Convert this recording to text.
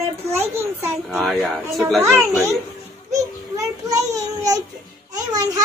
We're playing something. Ah, yeah. It's In the like we're morning, playing. We were playing like everyone.